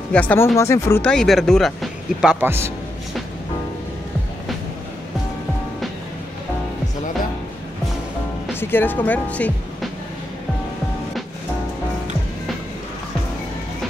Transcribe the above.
Gastamos más en fruta y verdura y papas. ¿Ensalada? Si quieres comer, sí.